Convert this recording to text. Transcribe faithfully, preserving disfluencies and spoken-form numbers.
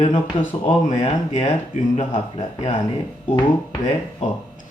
Noktası olmayan diğer ünlü harfler, yani U ve O.